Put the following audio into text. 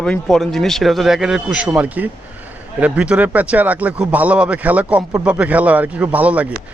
Important জিনিস, সেটা হচ্ছে র্যাকেটের কুসুম আর কি। এটা ভিতরে পেঁচা রাখলে খুব ভালোভাবে খেলা, কমফোর্টভাবে খেলা আর কি, খুব ভালো লাগে।